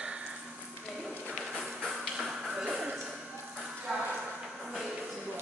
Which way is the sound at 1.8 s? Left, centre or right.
Centre.